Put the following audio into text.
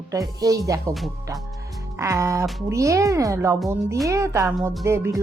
এই দেখো ভুট্টা পুড়িয়ে লবণ দিয়ে তার মধ্যে বিট।